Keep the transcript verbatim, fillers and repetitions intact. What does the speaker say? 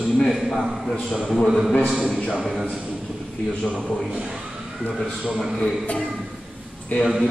Di me, ma verso la figura del vescovo, diciamo innanzitutto, perché io sono poi una persona che è al di